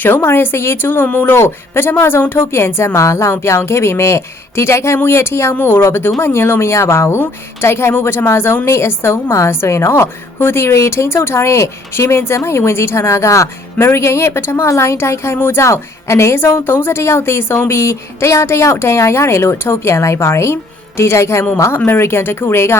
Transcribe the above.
ရုံးမာတဲ့စရေးကျူးလွန်မှုလို့ပထမဆုံးထုတ်ပြန်ချက်မှာလှောင်ပြောင်ခဲ့ပေမဲ့ဒီတိုက်ခိုက်မှုရဲ့ထိရောက်မှုကိုတော့ဘယ်သူမှညှင်းလို့မရပါဘူး။တိုက်ခိုက်မှုပထမဆုံးနေ့အဆုံးမှာဆိုရင်တော့ဟူသီတွေထိန်းချုပ်ထားတဲ့ယီမင်ကျန်းမာရေးဝန်ကြီးဌာနကအမေရိကန်ရဲ့ပထမလိုင်းတိုက်ခိုက်မှုကြောင့်အနည်းဆုံး31ယောက်သေဆုံးပြီး101ယောက်ဒဏ်ရာရတယ်လို့ထုတ်ပြန်လိုက်ပါတယ်။ဒီတိုက်ခိုက်မှုမှာအမေရိကန်တခုတည်းက